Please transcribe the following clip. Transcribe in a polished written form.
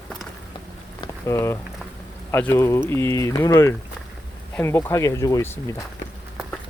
아주 이 눈을 행복하게 해주고 있습니다.